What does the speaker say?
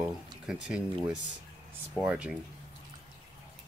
Continuous sparging.